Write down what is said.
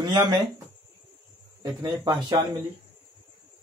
दुनिया में एक नई पहचान मिली।